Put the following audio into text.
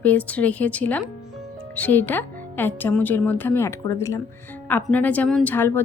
Paste রেখেছিলাম সেইটা 1 চামচের মধ্যে আমি অ্যাড করে দিলাম। আপনারা যেমন ঝাল